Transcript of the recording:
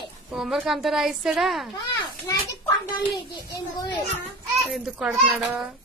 Homework అంతా రాయిస్తాడా? ఎందుకు కొడుతున్నాడు?